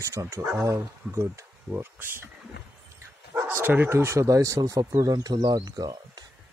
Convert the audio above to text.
Unto all good works. Study to show thyself approved unto Lord God.